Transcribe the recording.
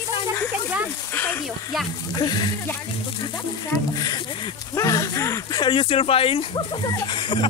You can grab beside you. Yeah. Yeah. Are you still fine?